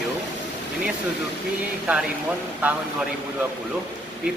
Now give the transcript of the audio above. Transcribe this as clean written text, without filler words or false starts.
Ini Suzuki Karimun tahun 2020.